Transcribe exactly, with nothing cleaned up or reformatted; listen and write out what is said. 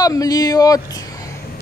مليوت.